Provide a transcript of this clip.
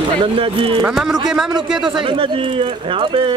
अनन्या जी। Ma'am रुकिए, ma'am रुकिए तो सही। अनन्या जी यहाँ पे।